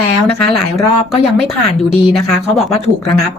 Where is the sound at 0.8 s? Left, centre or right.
Left.